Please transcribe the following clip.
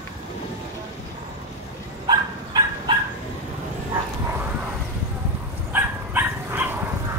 (no speech)